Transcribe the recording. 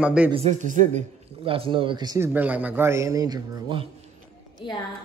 My baby sister Sydney watching over because she's been like my guardian angel for a while. Yeah.